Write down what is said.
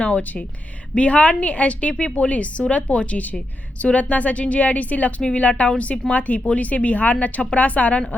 છે. બિહારની STF police Surat પહોંચી છે. સુરતના સચિન જીઆઈડીસી લક્ષ્મી વિલા ટાઉનશીપમાંથી પોલીસે બિહારના છપરા, સારણ.